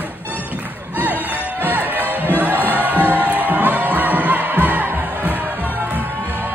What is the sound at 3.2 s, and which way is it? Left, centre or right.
Music, right.